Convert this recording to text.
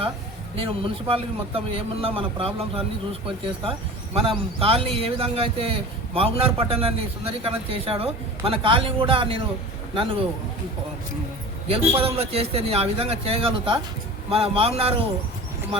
నేను మున్సిపాలిటీ మొత్తం ఏమున్నా మన ప్రాబ్లమ్స్ అన్నీ చూసుకొని చేస్తా. మన కాలనీ ఏ విధంగా అయితే మహబూబ్నగర్ పట్టణాన్ని సుందరీకరణ చేశాడో మన కాలనీ కూడా నన్ను గెలుపు పదంలో చేస్తే నేను ఆ విధంగా చేయగలుగుతా. మన మహబూబ్నగర్.